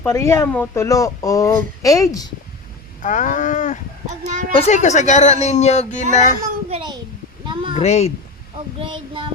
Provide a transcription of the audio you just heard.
Pareha mo tulo og age. Ah. Og nara Unsay kasagaran ninyo gina Mong grade. Namo grade? O grade na.